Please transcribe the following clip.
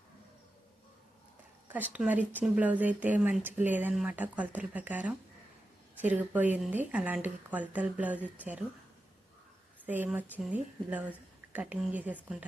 Customer ఇచ్చిన blouse అయితే మంచిగా లేదనమాట, కొలతల ప్రకారం చిరిగిపోయింది. అలాంటి కొలతల బ్లౌజ్ ఇచ్చారు. సేమ్ వచ్చింది బ్లౌజ్. కటింగ్ చేసేసుకుంటాను.